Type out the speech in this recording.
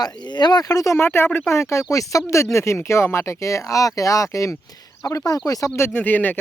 એવા ખેડૂતો માટે આપણી પાસે કાંઈ કોઈ શબ્દ જ નથી એમ કહેવા માટે કે આ કે આ કે એમ, આપણી પાસે કોઈ શબ્દ જ નથી એને.